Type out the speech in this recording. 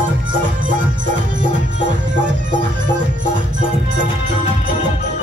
(no speech)